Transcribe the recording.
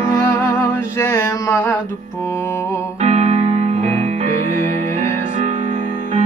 Algemado por um peso.